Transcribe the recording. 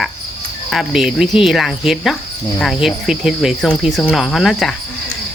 อัปเดตวิธีล้างเห็ดเนาะ แม่น ล้างเห็ด ฟิตเห็ดไว้ส่งพี่ส่งน้องเฮาเนาะจ้ะ